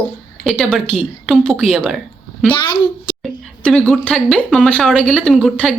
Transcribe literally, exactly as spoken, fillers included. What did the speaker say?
এটা আবার কি? টুম্পু কি আবার? তুমি গুড থাকবে, মামা শাওয়ারে গেলে তুমি গুড থাকবে।